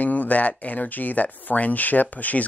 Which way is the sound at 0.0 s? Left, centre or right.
Left.